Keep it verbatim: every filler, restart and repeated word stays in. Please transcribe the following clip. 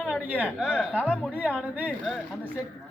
தலைமுடியானது அந்த செக்.